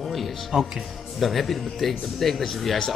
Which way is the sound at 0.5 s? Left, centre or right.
Centre.